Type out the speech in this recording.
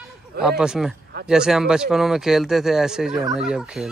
आपस में, जैसे हम बचपनों में खेलते थे ऐसे ही जो है ना ये अब खेल।